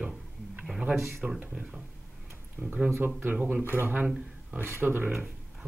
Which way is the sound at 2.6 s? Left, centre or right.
Centre.